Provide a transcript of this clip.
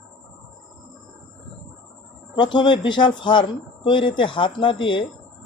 প্রথমে বিশাল ফার্ম তৈরিতে হাত না দিয়ে।